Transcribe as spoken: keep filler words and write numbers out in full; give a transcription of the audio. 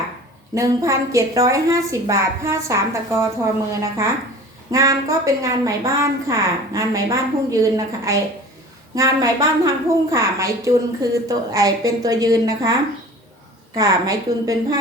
หนึ่งพันเจ็ดร้อยห้าสิบ บาท ผ้าสามตะกอทอมือนะคะ งานก็เป็นงานไหมบ้านค่ะ งานไหมบ้านพุ่งยืนนะคะไอ งานไหมบ้านทางพุ่งค่ะ ไหมจุนคือตัวไอเป็นตัวยืนนะคะ ค่ะ ไหมจุนเป็นผ้า